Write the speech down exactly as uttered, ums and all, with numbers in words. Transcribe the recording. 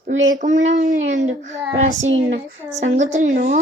లేఖనములందు రాసి ఉన్న సంగతులను.